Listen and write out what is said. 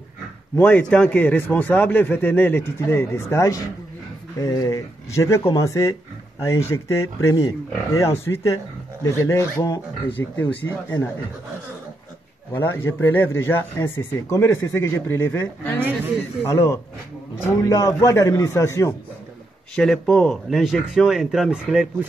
Moi, étant que responsable vétérinaire et titulaire des stages, je vais commencer à injecter premier. Et ensuite, les élèves vont injecter aussi un à un. Voilà, je prélève déjà un cc. Combien de cc que j'ai prélevé? Un cc. Alors, pour la voie d'administration, chez les porcs, l'injection intramusculaire.